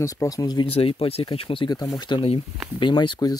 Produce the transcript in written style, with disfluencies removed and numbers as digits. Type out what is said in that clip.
Nos próximos vídeos aí pode ser que a gente consiga estar mostrando aí bem mais coisas.